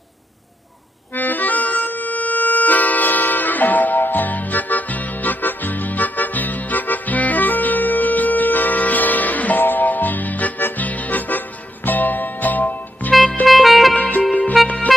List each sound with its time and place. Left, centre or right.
1.1 s accordion: left
1.8 s music: left
13.5 s music: centre
13.9 s music: left
14.6 s music: centre